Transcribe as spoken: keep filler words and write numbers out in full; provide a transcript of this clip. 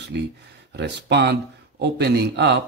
Respond, opening up.